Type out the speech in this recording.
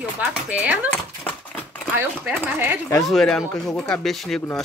Eu bato perna, aí eu pego na rede. É zoeira, ela nunca jogou cabeça de nego, não. É